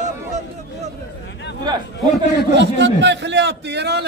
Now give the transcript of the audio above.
Kurash. O'rtaga kurash. To'xtatmay qilyapti Erali.